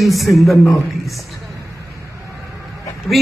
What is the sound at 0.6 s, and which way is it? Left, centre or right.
Speech, left.